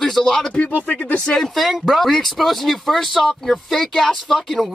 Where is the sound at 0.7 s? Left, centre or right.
Left.